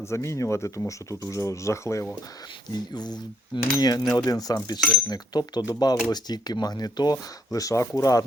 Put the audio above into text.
Замінювати, тому що тут вже жахливо. І ні, не один сам підшипник. Тобто додавалось тільки магніто, лише акуратно.